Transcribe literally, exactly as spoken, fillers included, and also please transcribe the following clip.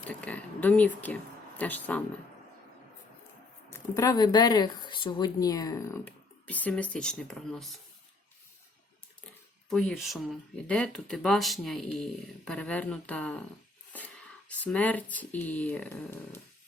Таке. Домівки те ж саме. Правий берег сьогодні песимістичний прогноз. По-гіршому йде тут і башня, і перевернута смерть, і е,